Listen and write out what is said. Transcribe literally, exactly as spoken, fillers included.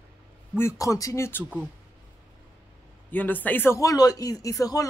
Will continue to go. You understand? It's a whole lot. It's a whole.